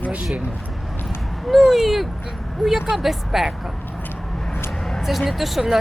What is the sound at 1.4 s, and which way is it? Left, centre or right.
Speech, centre.